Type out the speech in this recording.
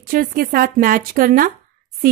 Pictures के साथ match करना।